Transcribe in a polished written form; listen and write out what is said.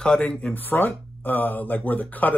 Cutting in front, like where the cut